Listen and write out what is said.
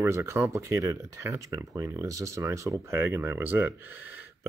Was a complicated attachment point. It was just a nice little peg and that was it.